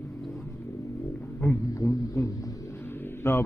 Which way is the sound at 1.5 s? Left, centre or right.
Left.